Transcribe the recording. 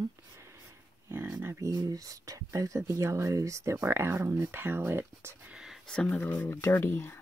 And I've used both of the yellows that were out on the palette, some of the little dirty